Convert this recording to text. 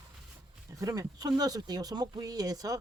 그러면 손 넣었을 때 이 손목 부위에서.